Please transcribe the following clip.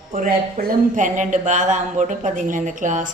ஒரு ஆப்பிளும் 12 பாதாம் போட்டு பார்த்தீங்களா இந்த கிளாஸ்.